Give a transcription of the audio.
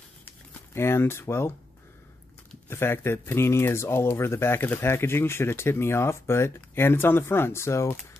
And, well, the fact that Panini is all over the back of the packaging should have tipped me off, and it's on the front, so